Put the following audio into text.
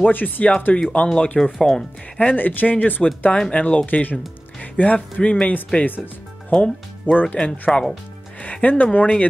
What you see after you unlock your phone, and it changes with time and location. You have three main spaces: home, work, and travel. In the morning, it